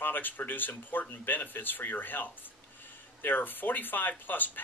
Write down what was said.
Products produce important benefits for your health. There are 45 plus.